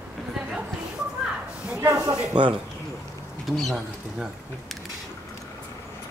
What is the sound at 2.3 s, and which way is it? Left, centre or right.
Speech, right.